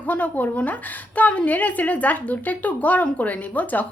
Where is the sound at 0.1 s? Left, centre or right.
Left.